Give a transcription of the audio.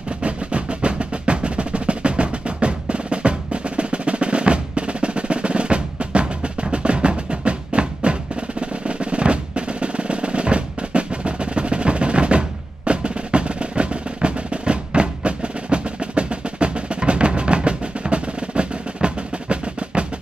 (no speech)